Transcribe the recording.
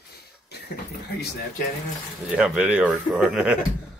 Are you Snapchatting us? Yeah, video recording it.